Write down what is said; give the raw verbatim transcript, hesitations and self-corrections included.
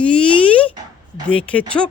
দেখেছো?